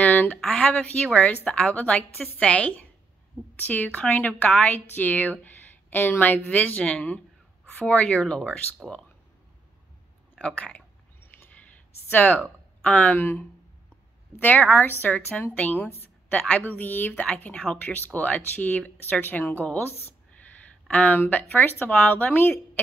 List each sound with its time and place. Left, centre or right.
0.0 s a sound: left
0.5 s a woman's voice: left
6.8 s a woman's voice: centre
10.4 s a sound: centre
12.1 s a woman's voice: left
12.8 s speech: left
13.1 s speech: left
14.4 s a woman's voice: left
15.8 s a woman's voice: left
19.2 s a woman's voice: left
19.9 s speech: left
20.9 s a woman's voice: left